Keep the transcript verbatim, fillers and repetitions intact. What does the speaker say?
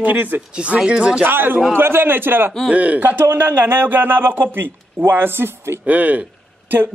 Kisiikirize. Kisiikirize kya Katonda. Nkuleetera n'ekirala. Eh. Katonda ng'anayogera n'abakopi wansi ffe. Eh. Te-.